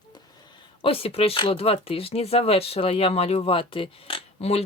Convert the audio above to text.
Ось і пройшло 2 тижні. Завершила я малювати.